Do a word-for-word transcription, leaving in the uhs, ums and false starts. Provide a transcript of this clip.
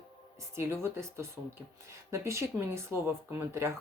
Зцілювати стосунки. Напишіть мені слово в коментарях.